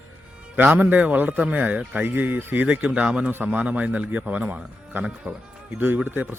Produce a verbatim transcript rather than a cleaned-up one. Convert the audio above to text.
രാമന്റെ വളർത്തമ്മയായ കൈകേയി സീതയ്ക്കും രാമനും സമ്മാനമായി നൽകിയ ഭവനമാണ് കനക് ഭവൻ. ഇത് ഇവിടുത്തെ.